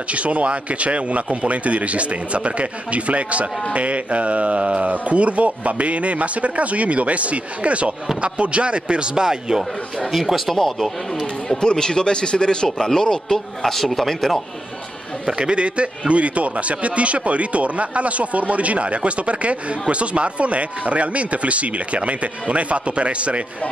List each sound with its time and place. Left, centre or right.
0.1 s a man's voice: right; by 9.6 s centre
9.6 s a man's voice: centre
11.5 s a man's voice: centre
15.3 s a man's voice: right